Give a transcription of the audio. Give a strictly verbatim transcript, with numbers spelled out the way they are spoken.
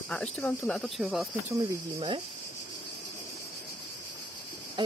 A ešte vám tu natočím vlastne, čo my vidíme. A